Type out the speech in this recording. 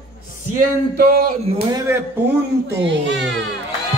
109 puntos.